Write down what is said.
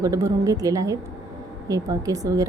भरून घेतलेलं आहेत. हे पहा, केस वगैरे.